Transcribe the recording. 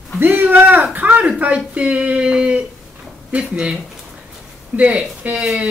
では、カール大帝ですね。で、